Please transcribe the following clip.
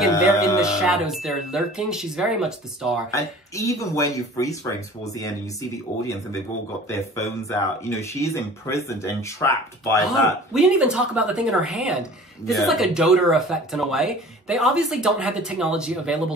And they're in the shadows, they're lurking. She's very much the star. And even when you freeze frame towards the end and you see the audience and they've all got their phones out, you know, she's imprisoned and trapped by that. We didn't even talk about the thing in her hand. This is like a Doder effect in a way. They obviously don't have the technology available.